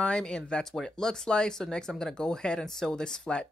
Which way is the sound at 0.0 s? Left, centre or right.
Left.